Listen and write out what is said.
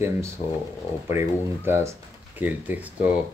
Ítems o preguntas que el texto